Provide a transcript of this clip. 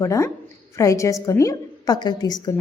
కూడా ఫ్రై చేసుకొని పక్కకు తీసుకున్నాను.